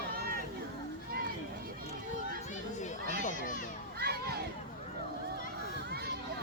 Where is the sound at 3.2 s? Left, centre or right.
Left.